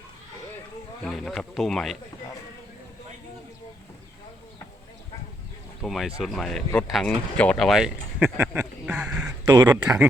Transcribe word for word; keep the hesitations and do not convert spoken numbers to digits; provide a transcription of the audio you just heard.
นี่นะครับตู้ใหม่ ตู้ใหม่สุดใหม่ รถถังจอดเอาไว้ ตู้รถถัง